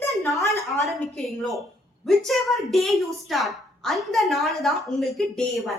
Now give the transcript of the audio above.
நாள் ஆரம்பிக்கிறீங்களோ, whichever day you start, அந்த நாள் தான் உங்களுக்கு டே 1.